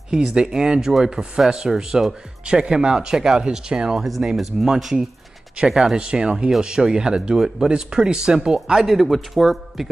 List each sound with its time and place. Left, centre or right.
0.1 s speech: centre
8.8 s a man's voice: centre